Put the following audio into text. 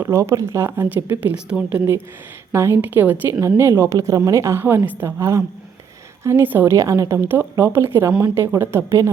లోపలికి రా అని చెప్పి పిలుస్తూ ఉంటుంది. నా ఇంటికే వచ్చి నన్నే లోపలికి రమ్మని ఆహ్వానిస్తావా అని శౌర్య అనటంతో, లోపలికి రమ్మంటే కూడా తప్పేనా?